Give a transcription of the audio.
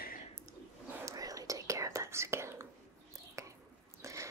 Really take care of that skin. Okay.